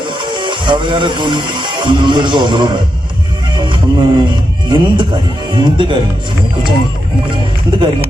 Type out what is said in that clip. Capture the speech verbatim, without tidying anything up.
അവിടെ ഞാൻ എത്തും ഒരു തോന്നലുണ്ട്. ഒന്ന് എന്ത് കാര്യം, എന്ത് കാര്യം, എന്ത് കാര്യം.